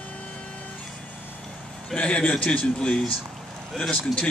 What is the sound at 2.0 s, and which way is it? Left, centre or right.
Speech, left.